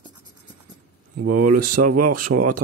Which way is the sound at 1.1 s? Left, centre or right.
Right.